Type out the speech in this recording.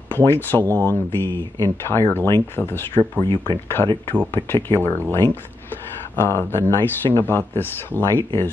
Points along the entire length of the strip where you can cut it to a particular length. The nice thing about this light is